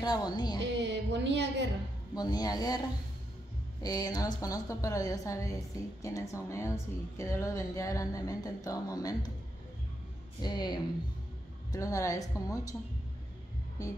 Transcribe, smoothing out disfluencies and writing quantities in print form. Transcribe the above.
Bonilla. Bonilla Guerra. Bonilla Guerra. No los conozco, pero Dios sabe sí quiénes son ellos y que Dios los bendiga grandemente en todo momento. Te los agradezco mucho. Y